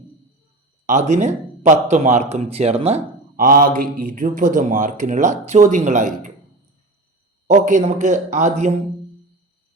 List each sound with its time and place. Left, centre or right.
0.9 s speech: right
7.4 s speech: right